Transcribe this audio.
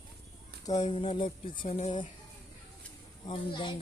ট্রাইব্যুনালের পিছনে আমডাঙ্গা।